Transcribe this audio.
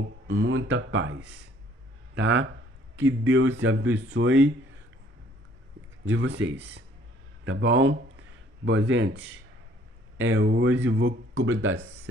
Muita paz, tá? Que Deus abençoe de vocês, tá bom? Bom, gente, hoje eu vou completar.